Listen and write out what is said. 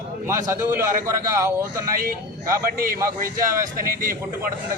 మా చదువులు అరకొరగా అవుతున్నాయి. కాబట్టి మాకు విద్యా వ్యవస్థ అనేది పుట్టుపడుతుంది.